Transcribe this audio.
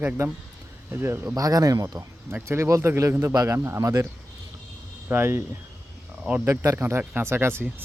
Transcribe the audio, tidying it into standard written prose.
একদম এই যে বাগানের মতো, অ্যাকচুয়ালি বলতে গেলেও কিন্তু বাগান আমাদের প্রায় অর্ধেক তার কাছাকাছি।